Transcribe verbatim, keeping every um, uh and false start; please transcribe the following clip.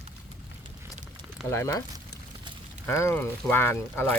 อร่อยไหม อ้าวหวานอร่อย.